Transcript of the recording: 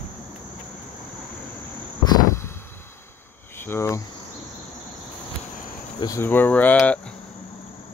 So this is where we're at.